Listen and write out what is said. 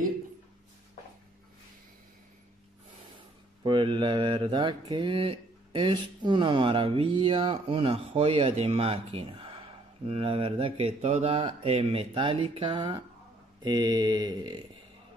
Pues la verdad que es una maravilla, una joya de máquina. La verdad que toda es metálica.